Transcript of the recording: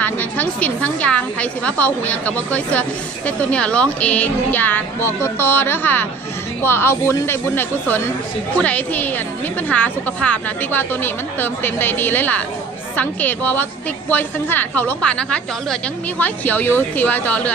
ารอย่างทั้งสิ้นทั้งยางไผสิมาเป่าหูหยังก็บ่เคยเชื่อแต่ตัวเนี้ยลองเองอยากบอกต่อๆเด้อค่ะบอกเอาบุญได้บุญได้กุศล ผู้ใดที่มีปัญหาสุขภาพนะติ๊กว่าตัวนี้มันเติมเต็มได้ดีเลยล่ะ สังเกตว่าติ๊กป่วยถึงขนาดเข้าโรงพยาบาลนะคะเจาะเลือดยังมีห้อยเขียวอยู่ที่ว่าเจาะเลือด